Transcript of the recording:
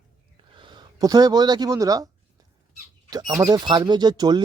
প্রথমে বলে রাখি বন্ধুরা, আমাদের ফার্মে যে 40